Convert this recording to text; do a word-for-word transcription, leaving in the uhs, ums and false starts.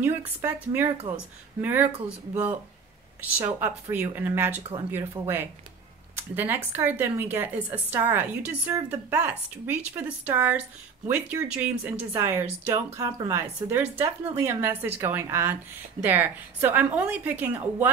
You expect miracles, miracles will show up for you in a magical and beautiful way. The next card then we get is Astara. You deserve the best. Reach for the stars with your dreams and desires. Don't compromise. So there's definitely a message going on there. So I'm only picking one.